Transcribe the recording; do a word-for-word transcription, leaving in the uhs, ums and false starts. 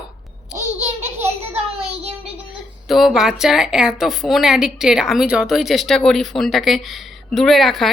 এই গেমটা খেলতে দাও, এই গেমটা কিন্তু। তো বাচ্চারা এত ফোন অ্যাডিক্টেড, আমি যতই চেষ্টা করি ফোনটাকে দূরে রাখার।